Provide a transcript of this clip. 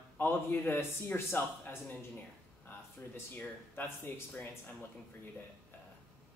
All of you to see yourself as an engineer through this year. That's the experience I'm looking for you to